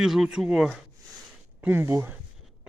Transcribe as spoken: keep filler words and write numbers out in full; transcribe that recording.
Ріжу цю во тумбу.